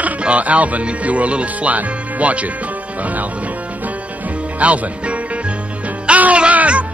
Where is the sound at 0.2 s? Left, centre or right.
Right.